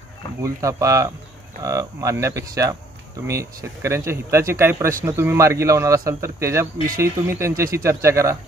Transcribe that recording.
भूलथापा मारण्यापेक्षा तुम्ही शेतकऱ्यांच्या हिताचे काही प्रश्न तुम्ही मार्गी लावणार असाल तर त्याच्याविषयी तुम्ही त्यांच्याशी चर्चा करा.